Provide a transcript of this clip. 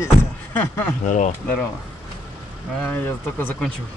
Здорово. Здорово. Я только закончил.